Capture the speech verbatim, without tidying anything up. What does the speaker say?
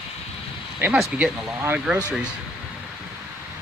They must be getting a lot of groceries.